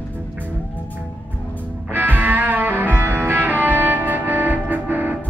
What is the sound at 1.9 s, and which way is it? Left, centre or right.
Music, right.